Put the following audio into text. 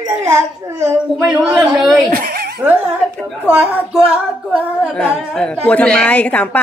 กูไม่รู้เรื่องเลย กลัวกลัวกลัว กลัวทำไมก็ถามป้า